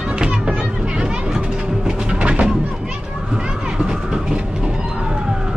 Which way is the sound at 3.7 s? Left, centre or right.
Centre.